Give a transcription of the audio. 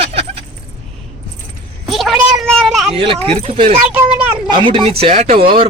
ஏல கிறுக்கு பேரு. அம்முட்டி, நீ சேட்டை ஓவர்.